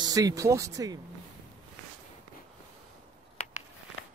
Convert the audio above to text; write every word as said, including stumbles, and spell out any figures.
C plus team.